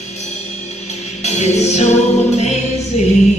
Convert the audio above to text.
It's so amazing.